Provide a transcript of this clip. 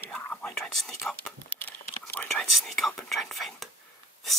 I'm going to try and sneak up. I'm going to try and sneak up and try and find the